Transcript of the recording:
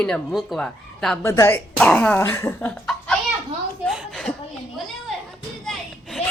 મૂકવા તો આ બધા. અહીંયા ઘઉં છે હો, પછી ભલે નહીં.